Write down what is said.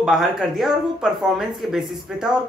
बाहर कर दिया और वो परफॉर्मेंस के बेसिस पे था और।